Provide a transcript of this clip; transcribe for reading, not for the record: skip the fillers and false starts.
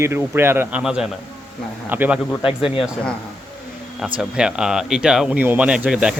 উপরে আর আনা যায় না। না, হ্যাঁ। আপনি বাকিগুলো ট্যাক্স দিয়ে নিয়ে আসেন। হ্যাঁ। আচ্ছা ভাইয়া, এটা উনি ওমানে এক জায়গায় দেখা।